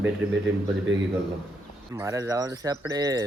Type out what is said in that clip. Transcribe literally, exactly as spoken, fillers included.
Battery battery બધી ભેગી કરી લઉં. મારે જવાનું છે આપણે.